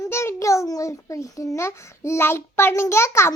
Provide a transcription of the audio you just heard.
இந்த வீடியோ உங்களுக்கு பிடிச்சிருந்தா லைக் பண்ணுங்க.